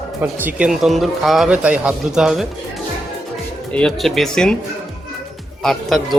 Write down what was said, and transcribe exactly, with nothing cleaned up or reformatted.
এখন চিকেন তন্দুর খাওয়া হবে, তাই হাত ধুতে হবে। এই হচ্ছে বেসিন, হাত টাত।